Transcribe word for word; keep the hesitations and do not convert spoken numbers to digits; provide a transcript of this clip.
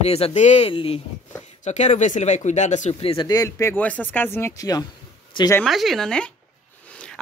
Surpresa dele. Só quero ver se ele vai cuidar da surpresa dele. Pegou essas casinhas aqui, ó. Você já imagina, né?